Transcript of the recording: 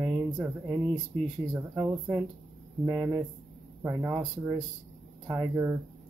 Remains of any species of elephant, mammoth, rhinoceros, tiger,